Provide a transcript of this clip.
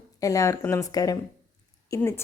എല്ലാവർക്കും നമസ്കാരം. ഇന്ന്.